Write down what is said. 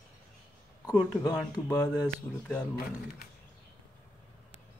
کٹ کھان توں بعد ایہہ صورتحال بن گئی۔